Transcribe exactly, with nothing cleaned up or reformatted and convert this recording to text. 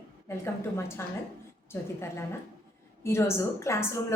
Welcome to my channel Jyothi Tarlana. ఈరోజు class రూమ్లో.